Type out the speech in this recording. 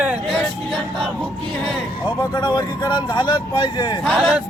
देश की जनता भूखी है. अबकड वर्गीकरण झालंच पाहिजे. झालंच.